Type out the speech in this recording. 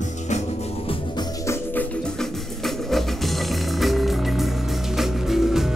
(no speech)